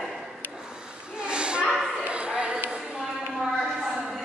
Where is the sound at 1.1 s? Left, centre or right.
Right.